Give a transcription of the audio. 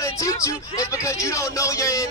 To teach you is because you don't know your.